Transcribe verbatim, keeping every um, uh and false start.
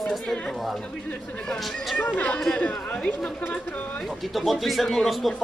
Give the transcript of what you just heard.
No tyto boty se mnou rostou.